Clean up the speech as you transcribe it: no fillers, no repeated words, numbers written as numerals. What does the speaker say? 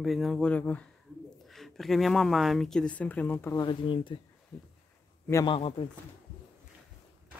Bene, non volevo, perché mia mamma mi chiede sempre di non parlare di niente. Mia mamma, penso.